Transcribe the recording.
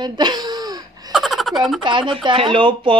From Canada. Hello po.